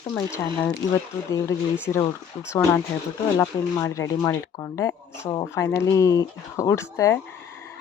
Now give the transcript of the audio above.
To my channel. ಇವತ್ತು ದೇವರಿಗೆ ಈ ಸೀರೆ ಉಡ್ಸೋಣ ಅಂತ ಹೇಳ್ಬಿಟ್ಟು ಎಲ್ಲ ಪಿನ್ ಮಾಡಿ ರೆಡಿ ಮಾಡಿ ಇಟ್ಕೊಂಡೆ. So finally ಉಡಿಸ್ದೆ.